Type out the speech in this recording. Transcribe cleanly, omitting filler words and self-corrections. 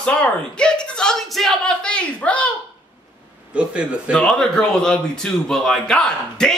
Sorry. Get this ugly chick out of my face, bro. They'll say the same. The other girl was ugly too, but like, god damn.